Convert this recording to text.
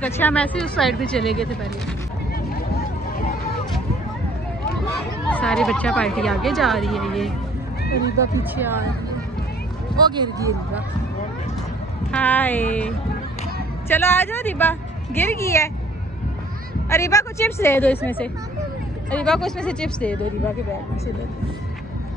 अच्छा, हम ऐसे उस साइड भी चले गए थे पहले। सारी बच्चा पार्टी आगे जा रही है, ये अरीबा पीछे आ रही है। वो गिर गई अरीबा। हाय, चलो आ जाओ। अरीबा गिर गई है। अरीबा को चिप्स दे दो इसमें से, अरीबा को इसमें से चिप्स दे दो, अरीबा के बैग में से दे दो।